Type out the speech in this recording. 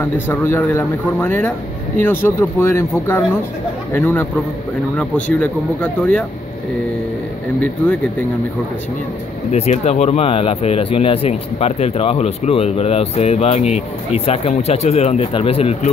Desarrollar de la mejor manera y nosotros poder enfocarnos en una posible convocatoria en virtud de que tengan mejor crecimiento. De cierta forma, la federación le hace parte del trabajo a los clubes, ¿verdad? Ustedes van y sacan muchachos de donde tal vez el club